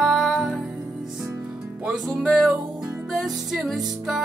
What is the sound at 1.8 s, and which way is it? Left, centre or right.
Music, centre.